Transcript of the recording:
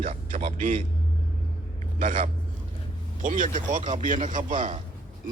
ญัติฉบับนี้ นะครับ ผมอยากจะขอกราบเรียนนะครับว่า